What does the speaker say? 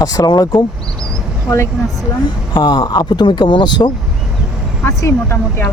আসসালামু আলাইকুম। ওয়ালাইকুম আসসালাম। হ্যাঁ আপু, তুমি কেমন আছো? আছি মোটামুটি।